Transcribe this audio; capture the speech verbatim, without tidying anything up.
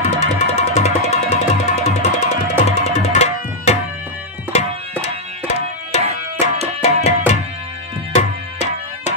(no speech)